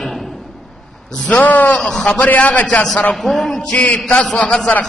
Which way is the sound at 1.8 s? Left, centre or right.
Centre.